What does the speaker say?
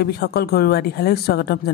সকল ঘৰুৱা দিহালৈ স্বাগতম।